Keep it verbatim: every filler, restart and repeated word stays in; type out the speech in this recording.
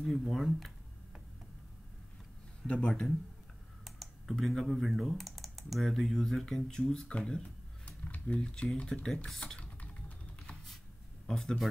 We want the button to bring up a window where the user can choose color. We'll change the text of the button.